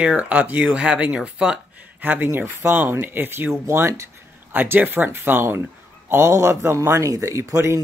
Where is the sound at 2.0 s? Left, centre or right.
Right.